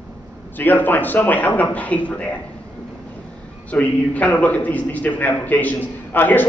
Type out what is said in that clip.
So you got to find some way, how are we going to pay for that? So you kind of look at these different applications. Here's